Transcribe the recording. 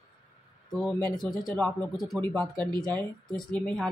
तो मैंने सोचा चलो आप लोगों से थोड़ी बात कर ली जाए, तो इसलिए मैं यहाँ।